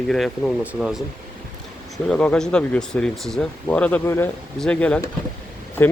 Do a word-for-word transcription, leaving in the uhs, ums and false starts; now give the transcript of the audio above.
Beygire yakın olması lazım. Şöyle bagajı da bir göstereyim size. Bu arada böyle bize gelen